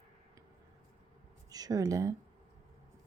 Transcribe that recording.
Şöyle.